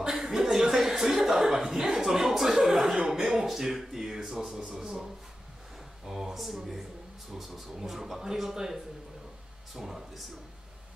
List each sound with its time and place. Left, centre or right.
0.1 s chuckle: centre
3.1 s a sound: centre
4.6 s speech: right
6.0 s a man's voice: centre